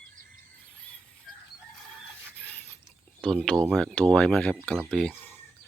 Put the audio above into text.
ต้นโตมากโตไวมากครับกะหล่ำปี